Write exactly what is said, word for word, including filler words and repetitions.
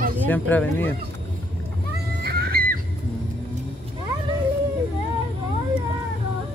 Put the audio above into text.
Siempre ha venido.